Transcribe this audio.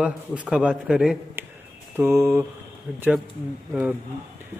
उसका बात करें तो जब।